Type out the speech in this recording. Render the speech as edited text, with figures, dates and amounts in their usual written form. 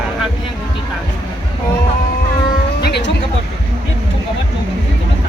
ฮักแห้งผมติดตามอยู่ครับ โอ้ ยังได้ชุ่มกับบทนี่ชุ่มกับบทจุ่ม